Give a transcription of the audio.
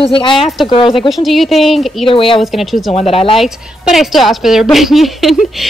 I asked the girls, like, which one do you think? Either way, I was going to choose the one that I liked, but I still asked for their opinion.